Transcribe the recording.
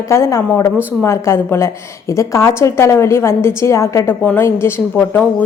இருக்காது, நம்ம உடம்பும் சும்மா இருக்காது போல். இது காய்ச்சல் தலைவலி வந்துச்சு, டாக்டர்கிட்ட போனோம், இன்ஜெக்ஷன் போட்டோம்.